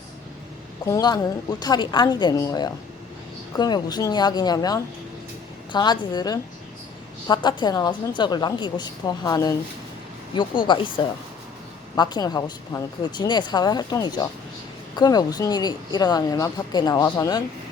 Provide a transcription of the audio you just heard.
공간은 울타리 안이 되는 거예요. 그러면 무슨 이야기냐면 강아지들은 바깥에 나가서 흔적을 남기고 싶어 하는 욕구가 있어요. 마킹을 하고 싶어 하는 그 지네 사회 활동이죠. 그러면 무슨 일이 일어나냐면 밖에 나와서는